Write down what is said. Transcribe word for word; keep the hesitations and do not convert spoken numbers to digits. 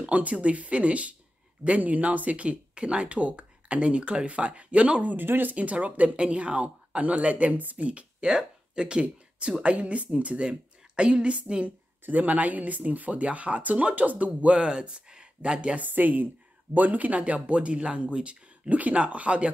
Until they finish, then you now say, okay, can I talk? And then you clarify. You're not rude. You don't just interrupt them anyhow and not let them speak. Yeah? Okay. Two, are you listening to them? Are you listening to them, and are you listening for their heart? So not just the words that they're saying, but looking at their body language, looking at how they're